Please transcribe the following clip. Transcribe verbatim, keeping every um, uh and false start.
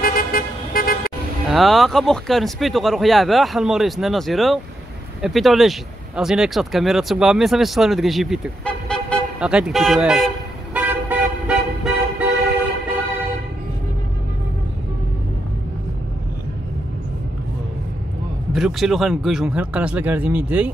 ها قبو خكار نسبيتو غاروخ يعباح المغرب سنة زيرو بيتو علاش ازينا كسات كاميرا تصبع مي صافي الصالون ديك نجي بيتو اقيتك بيتو. بروكسل وخان كوجوم خان قراس لاكاردي ميدي.